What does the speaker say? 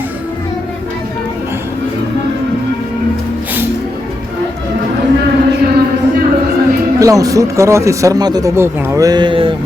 પેલા હું શૂટ કરવાથી શરમાતો તો બહુ, પણ હવે.